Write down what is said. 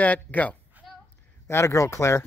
Set, go. That a girl, Claire.